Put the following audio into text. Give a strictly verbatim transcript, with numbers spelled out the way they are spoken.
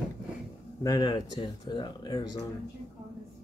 Nine out of ten for that Arizona.